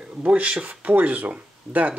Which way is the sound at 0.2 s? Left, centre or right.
Right.